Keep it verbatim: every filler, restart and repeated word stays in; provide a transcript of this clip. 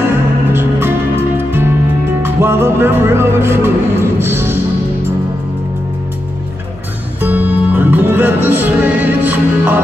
While the memory of it fades, I know that the spades are.